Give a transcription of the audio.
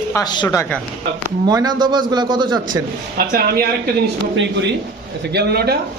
500 টাকা। ময়না দবাজগুলা কত চাচ্ছেন? আচ্ছা, আমি আরেকটা জিনিস আপনি করি। আচ্ছা, গেল নটা।